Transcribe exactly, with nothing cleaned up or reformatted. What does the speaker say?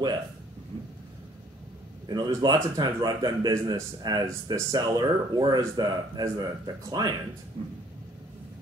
With. Mm-hmm. You know, there's lots of times where I've done business as the seller or as the as the, the client. Mm-hmm.